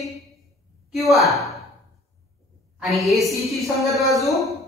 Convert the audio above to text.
QR आणि AC ची संगत बाजू.